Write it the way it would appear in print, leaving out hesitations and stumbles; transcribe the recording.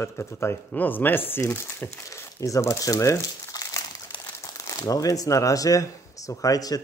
Tutaj, no z Messim i zobaczymy. No więc na razie, słuchajcie,